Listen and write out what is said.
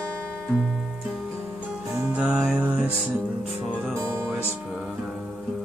And I listened for the whisper.